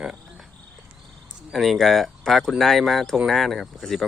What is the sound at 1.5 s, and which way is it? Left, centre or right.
Speech, centre.